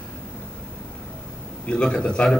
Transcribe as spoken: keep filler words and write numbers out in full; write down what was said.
You look at the Thunder.